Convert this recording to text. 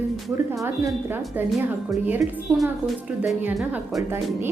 ಹುರಿದಾದ ನಂತರ ಧನಿಯಾ ಹಾಕ್ಕೊಳ್ಳಿ. 2 ಸ್ಪೂನ್ ಆಗುವಷ್ಟು ಧನಿಯಾನ ಹಾಕ್ಕೊಳ್ತಾ ಇದ್ದೀನಿ.